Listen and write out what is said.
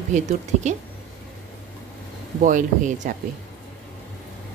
ভেতর থেকে বয়েল হয়ে যাবে।